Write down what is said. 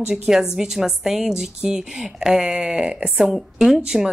De que as vítimas têm, de que são íntimas.